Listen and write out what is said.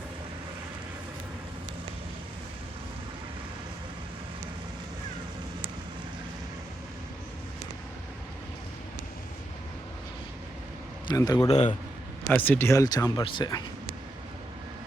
అంతా కూడా ఆ సిటీ హాల్ ఛాంబర్సే.